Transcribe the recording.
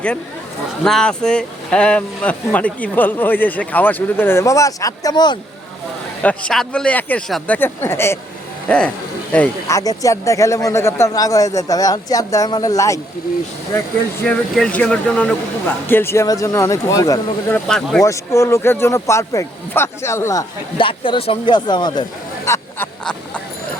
দেখেন না আছে, হ্যাঁ, মানে কি বলবো, ওই যে সে খাওয়া শুরু করে দেয়। বাবা স্বাদ কেমন? স্বাদ বলে একের স্বাদ দেখেন। হ্যাঁ, এই আগে চ্যাট দেখালে মনে করতাম রাগ হয়ে যেতাম, এখন চ্যাট দেয় মানে লাইক। ক্যালসিয়ামের জন্য অনেক উপকার। ক্যালসিয়ামের জন্য অনেক উপকার, বয়স্ক লোকের জন্য পারফেক্ট। মাশাআল্লাহ, ডাক্তারের সঙ্গে আছে আমাদের।